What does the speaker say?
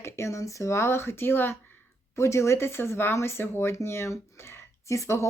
Як і анонсувала, хотіла поділитися з вами сьогодні зі свого